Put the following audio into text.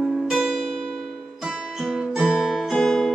(no speech)